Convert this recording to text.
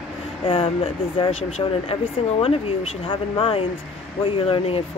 The Zera Shimshon, and every single one of you should have in mind what you're learning it for.